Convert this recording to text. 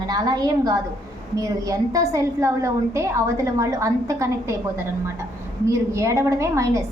అలా ఏం కాదు. మీరు ఎంత సెల్ఫ్ లవ్లో ఉంటే అవతల వాళ్ళు అంత కనెక్ట్ అయిపోతారనమాట. మీరు ఏడవడమే మైనస్.